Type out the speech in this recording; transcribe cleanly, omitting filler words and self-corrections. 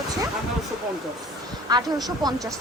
1850। 1850।